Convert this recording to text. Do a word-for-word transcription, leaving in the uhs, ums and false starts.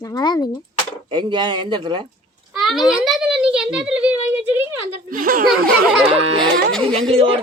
நாங்கள் தான் இருந்தீங்க. எங்க, எந்த இடத்துல? எந்த இடத்துல நீங்க எந்த இடத்துல வீடு வாங்கி வச்சிருக்கீங்க அந்த இடத்துல. இது எங்களுக்கு.